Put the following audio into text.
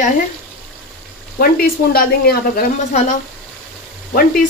है। 1 टीस्पून डाल देंगे यहाँ पर गरम मसाला, 1 टी।